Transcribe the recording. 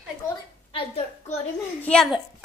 I got it. I got him. He has.